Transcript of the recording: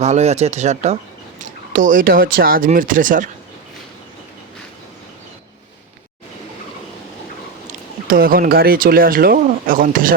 ভালোই আছে থ্রেশারটা। তো এটা হচ্ছে আজমির থ্রেশার। তো এখন গাড়ি চলে আসলো, এখন থ্রেশার।